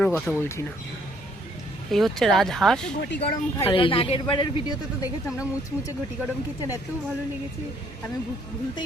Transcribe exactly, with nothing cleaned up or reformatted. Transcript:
কথা বলছি না। এই হচ্ছে রাজহাঁস। ঘটি গরম খাই, কারণ আর এই যে- আগের বারের ভিডিওতে তো দেখেছি আমরা মুচমুচে ঘটি গরম খেয়েছি, আর এত ভালো লেগেছে আমি ভু- ভুলতেই।